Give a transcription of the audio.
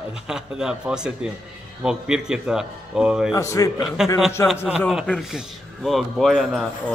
Da posetim mog Pirketa. A svi Piroćanci zovu Pirke. Mog Bojana.